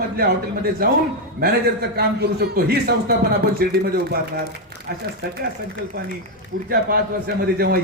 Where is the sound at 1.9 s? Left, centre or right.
Right.